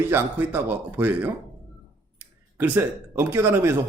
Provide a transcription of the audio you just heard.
않고 있다고 보여요. 그래서 엄격한 의미에서.